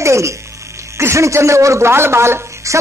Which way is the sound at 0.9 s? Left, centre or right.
Right.